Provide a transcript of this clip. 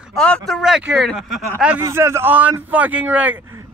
Off the record, as he says on fucking record.